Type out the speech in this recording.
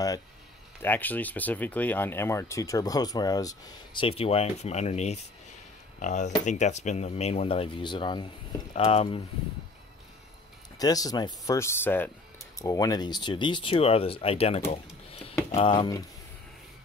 Actually, specifically on MR2 turbos where I was safety wiring from underneath. I think that's been the main one that I've used it on. This is my first set. Well, one of these two. These two are identical.